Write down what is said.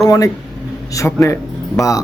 অনেক স্বপ্নে বা।